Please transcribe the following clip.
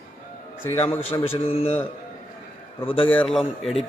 ശ്രീരാമകൃഷ്ണ മിഷനിൽ നിന്ന് പ്രബുദ്ധ കേരളം.